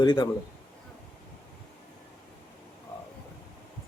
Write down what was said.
घरी थांबला.